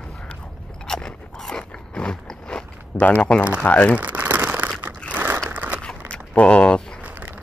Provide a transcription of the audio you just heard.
Daan ako ng makain. Tapos,